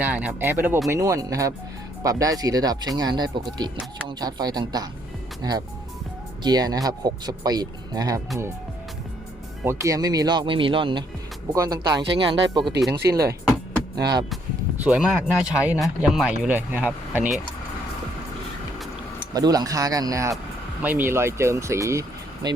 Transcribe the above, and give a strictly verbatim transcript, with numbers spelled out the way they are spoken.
ได้นะครับ แอร์เป็นระบบ manual นะครับ ปรับได้สี่ระดับใช้งานได้ปกตินะ ช่องชาร์จไฟต่างๆนะครับ เกียร์นะครับหก speed นะครับนี่ หัวเกียร์ไม่มีลอกไม่มีร่อนนะ อุปกรณ์ต่างๆ ใช้งานได้ปกติทั้งสิ้นเลย นะครับ สวยมากน่าใช้นะ ยังใหม่อยู่เลยนะครับอันนี้ มาดูหลังคากันนะครับ ไม่มีรอยเจิมสี